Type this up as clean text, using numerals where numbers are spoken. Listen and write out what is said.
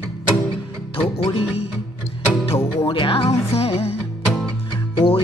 通り通りゃせ。お。